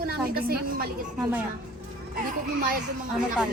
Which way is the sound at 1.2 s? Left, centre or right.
Centre.